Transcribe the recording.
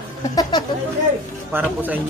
Para po sa inyo.